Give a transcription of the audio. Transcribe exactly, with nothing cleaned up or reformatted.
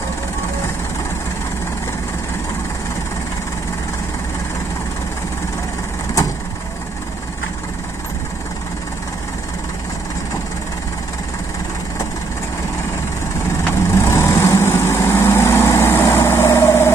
(no speech)